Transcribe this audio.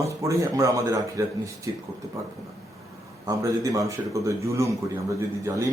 পড়েই আমরা আমাদের আখিরাত নিশ্চিত করতে পারবো না। আমরা যদি মানুষের কথা জুলুম করি, আমরা যদি জালিম।